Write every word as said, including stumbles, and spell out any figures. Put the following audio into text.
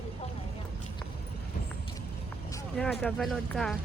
เดี๋ยวเราจะไปรถจ้า